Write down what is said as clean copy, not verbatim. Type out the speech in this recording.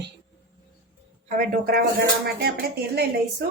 હવે ઢોકળા વઘારવા માટે આપણે તેલ લઈ લઈશું.